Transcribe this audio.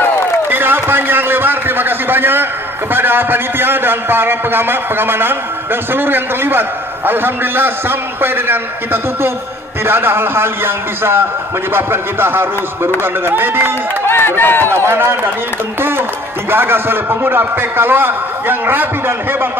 Tidak panjang lebar, terima kasih banyak kepada panitia dan para pengamanan dan seluruh yang terlibat. Alhamdulillah sampai dengan kita tutup, tidak ada hal-hal yang bisa menyebabkan kita harus berurusan dengan medis, berurusan pengamanan, dan ini tentu digagas oleh pemuda Pekkaloa yang rapi dan hebat.